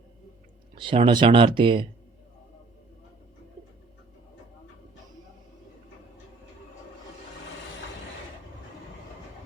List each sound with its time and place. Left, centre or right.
0.8 s speech: right